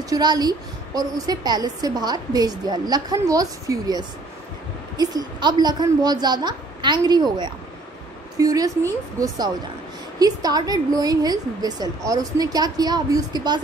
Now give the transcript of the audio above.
चुरा ली और उसे पैलेस से बाहर भेज दिया। Lakhan was furious. अब लखन बहुत ज़्यादा एंग्री हो गया। फ्यूरियस मीन्स गुस्सा हो जाना। He started blowing his whistle. और उसने क्या किया, अभी उसके पास